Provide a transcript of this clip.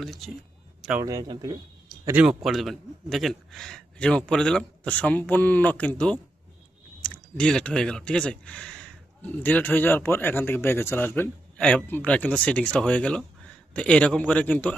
দিচ্ছি, তারপরে এখান থেকে রিমুভ করে দেবেন। দেখেন রিমুভ করে দিলাম, তো সম্পূর্ণ কিন্তু ডিলিট হয়ে গেল, ঠিক আছে। ডিলিট হয়ে যাওয়ার পর এখান থেকে ব্যাকে চলে আসবেন, আপনার কিন্তু সেটিংসটা হয়ে গেল। তো এরকম করে কিন্তু।